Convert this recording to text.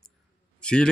Ceiling.